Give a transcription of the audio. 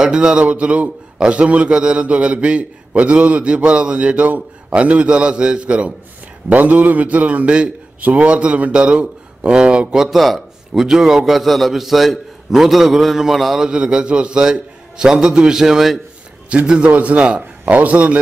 అరటినార ఒత్తులు అష్టమూలికా తైలంతో కలిపి ప్రతిరోజు దీపారాధన చేయటం అన్ని విధాలా శ్రేయస్కరం. బంధువులు మిత్రుల నుండి శుభవార్తలు వింటారు. కొత్త ఉద్యోగ అవకాశాలు లభిస్తాయి. నూతన గృహ నిర్మాణ ఆలోచనలు కలిసి వస్తాయి. సంతతి విషయమై చింతించవలసిన అవసరం లేదు.